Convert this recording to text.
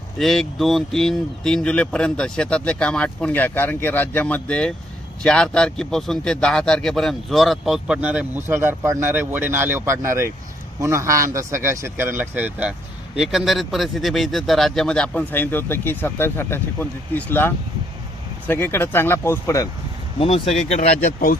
1, 2, 3, 3 जुलैपर्यंत शेतातले काम आटपून घ्या, कारण की राज्यामध्ये 4 तारखेपासून ते 10 तारखेपर्यंत जोरात पाऊस पडणार आहे, मुसळधार पडणार आहे, वडे नाले पडणार आहे. म्हणून हा अंदाज सगळ्या शेतकऱ्यांना लक्षात येतात. एकंदरीत परिस्थिती बघितली तर राज्यामध्ये आपण सांगितलं होतं की 27, 28, 29, 30ला सगळीकडे चांगला पाऊस पडेल, म्हणून सगळीकडे राज्यात पाऊस.